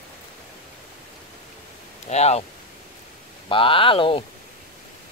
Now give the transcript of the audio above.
Thấy không? Bả luôn.